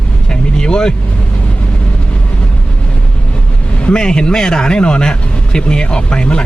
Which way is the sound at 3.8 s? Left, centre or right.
Left.